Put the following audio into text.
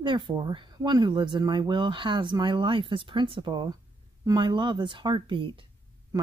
Therefore, one who lives in my will has my life as principle, my love as heartbeat, my